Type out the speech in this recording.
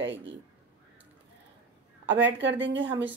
जाएगी। अब ऐड कर देंगे हम इस।